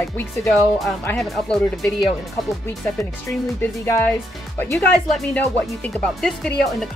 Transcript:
Like weeks ago. I haven't uploaded a video in a couple of weeks. I've been extremely busy, guys. But you guys let me know what you think about this video in the